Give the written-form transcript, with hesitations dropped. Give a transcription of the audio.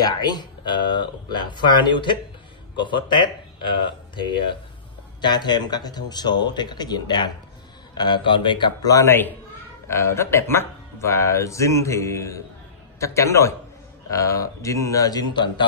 Giải là fan yêu thích của Fostex thì tra thêm các cái thông số trên các cái diễn đàn. Còn về cặp loa này rất đẹp mắt và zin thì chắc chắn rồi, zin toàn.